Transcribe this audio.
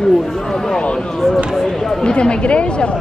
Ali tem uma igreja.